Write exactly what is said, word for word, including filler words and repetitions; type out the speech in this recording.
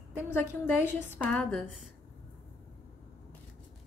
Temos aqui um dez de espadas.